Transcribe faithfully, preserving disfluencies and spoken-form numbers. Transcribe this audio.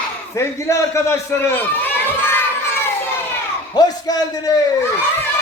Sevgili arkadaşlarım. Hoş geldiniz.